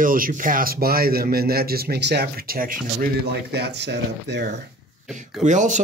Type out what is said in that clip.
As you pass by them, and that just makes that protection. I really like that setup there. We also